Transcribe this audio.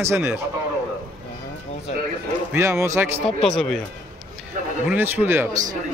Konditsioner. Bu ham 18, top toza bu ham. Buni nechi pul deyapsiz?